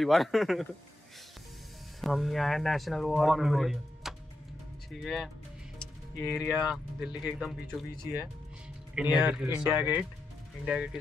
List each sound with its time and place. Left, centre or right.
0.0 s speech: centre
2.0 s speech: centre
7.9 s speech: centre
8.9 s speech: centre